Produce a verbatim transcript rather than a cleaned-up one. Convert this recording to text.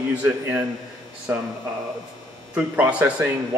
Use it in some uh, food processing.